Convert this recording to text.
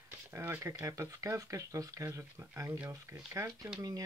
Какая подсказка, что скажет на ангельской карте у меня.